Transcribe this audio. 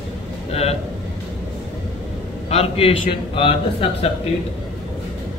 Arcuation or the subseptate.